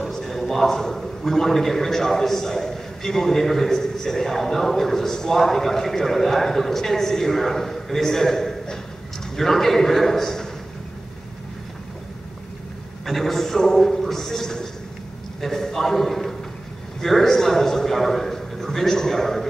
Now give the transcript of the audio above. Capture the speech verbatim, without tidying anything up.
And lots of them. We wanted to get rich off this site. People in the neighborhoods said, hell no. There was a squat. They got kicked out of that. They built a tent city around. And they said, you're not getting rid of us. And they were so persistent that finally, various levels of government, the provincial government,